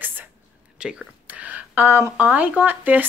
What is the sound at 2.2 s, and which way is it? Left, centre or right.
Speech, right.